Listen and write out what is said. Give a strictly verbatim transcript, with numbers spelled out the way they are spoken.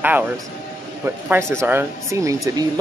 Hours, but prices are seeming to be low.